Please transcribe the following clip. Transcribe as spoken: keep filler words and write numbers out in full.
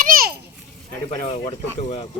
நடுப்பற உடச்சு விட்டு.